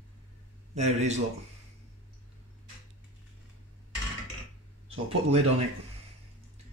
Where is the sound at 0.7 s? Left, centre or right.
Centre.